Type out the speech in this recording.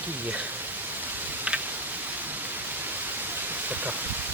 Є. Ось така.